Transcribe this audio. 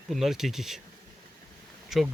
Bunlar kekik. Çok.